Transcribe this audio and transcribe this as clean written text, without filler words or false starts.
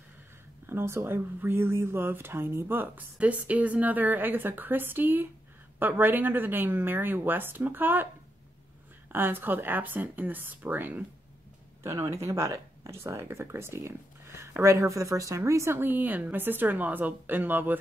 And also, I really love tiny books. This is another Agatha Christie, but writing under the name Mary Westmacott. It's called Absent in the Spring. Don't know anything about it. I just saw Agatha Christie, and I read her for the first time recently, and my sister-in-law is in love with